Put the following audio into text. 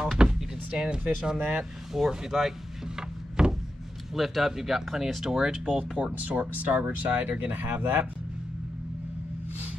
You can stand and fish on that, or if you'd like, lift up, you've got plenty of storage. Both port and starboard side are going to have that.